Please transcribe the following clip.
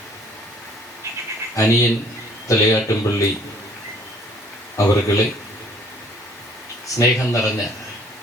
അനിയൻ തലയാട്ടുംപള്ളി അവർകളെ, സ്നേഹം നിറഞ്ഞ